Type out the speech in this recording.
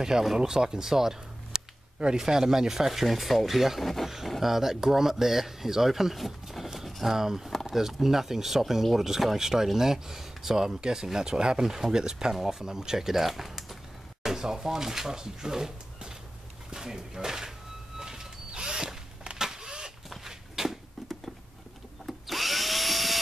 Check out what it looks like inside. Already found a manufacturing fault here. That grommet there is open. There's nothing stopping water just going straight in there, so I'm guessing that's what happened. I'll get this panel off and then we'll check it out. So I'll find the trusty drill. Here we go.